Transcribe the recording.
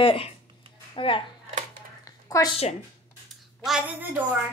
Okay. Question. Why did the door